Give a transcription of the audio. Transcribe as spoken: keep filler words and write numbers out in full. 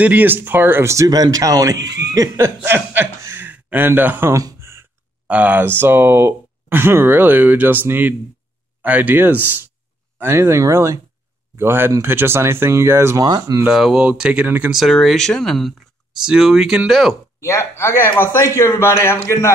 Shittiest part of Steuben County. And um, uh, so really, we just need ideas. Anything, really. Go ahead and pitch us anything you guys want, and uh, we'll take it into consideration and see what we can do. Yeah. Okay. Well, thank you, everybody. Have a good night.